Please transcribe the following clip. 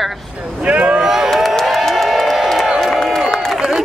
Yeah!